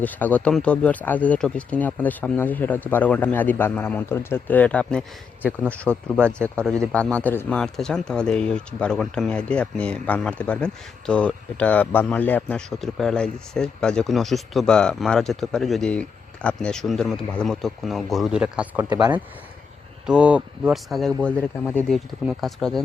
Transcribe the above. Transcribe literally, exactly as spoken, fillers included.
স্বাগতম। তো ভিউয়ার্স, আজ যে টপিকটি নিয়ে আপনাদের সামনে আসে সেটা হচ্ছে বারো ঘন্টা মেয়াদি বান মারা মন্ত্র। যেহেতু এটা আপনি যে কোনো শত্রু বা যে কারো যদি বান মারতে মারতে চান তাহলে এই হচ্ছে বারো ঘন্টা মেয়াদি আপনি বান মারতে পারবেন। তো এটা বান মারলে আপনার শত্রু প্যারালাইসিস বা যে কোনো অসুস্থ বা মারা যেতে পারে যদি আপনি সুন্দর মতো ভালো মতো কোনো গরু ধরে কাজ করতে পারেন। তো ভিউয়ার্স, কাজ আগে বলে রেখে আমাদের দিয়ে যদি কোনো কাজ করা যায়।